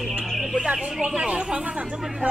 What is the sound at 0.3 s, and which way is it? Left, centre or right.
Bird, centre.